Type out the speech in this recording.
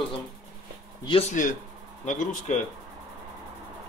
Если нагрузка